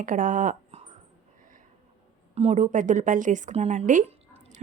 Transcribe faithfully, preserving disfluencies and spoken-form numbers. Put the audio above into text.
ఇక్కడ మూడు పెద్ద ఉల్లిపాయలు తీసుకున్నానండి.